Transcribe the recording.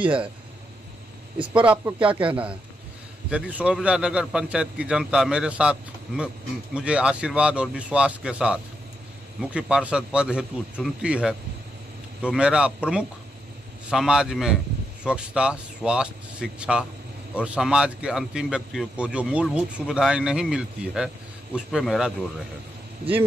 है, इस पर आपको क्या कहना है? यदि सौर बाजार नगर पंचायत की जनता मेरे साथ मुझे आशीर्वाद और विश्वास के साथ मुख्य पार्षद पद हेतु चुनती है तो मेरा प्रमुख समाज में स्वच्छता, स्वास्थ्य, शिक्षा और समाज के अंतिम व्यक्तियों को जो मूलभूत सुविधाएं नहीं मिलती है उस पर मेरा जोर रहेगा। जी।